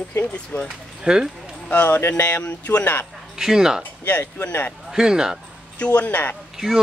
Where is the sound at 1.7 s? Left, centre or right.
Left.